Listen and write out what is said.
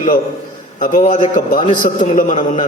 అపవాది యొక్క బానిసత్వంలో మనం ఉన్నాం.